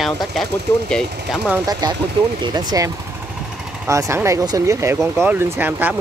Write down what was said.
Chào tất cả cô chú anh chị, cảm ơn tất cả cô chú anh chị đã xem. Sẵn đây con xin giới thiệu con có Linh Sam.